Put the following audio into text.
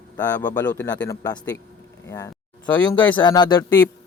Babalutin natin ng plastic. Ayan. So yung guys, another tip.